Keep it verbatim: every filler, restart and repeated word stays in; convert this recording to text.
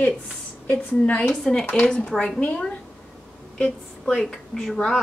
It's, it's nice and it is brightening. It's like dry.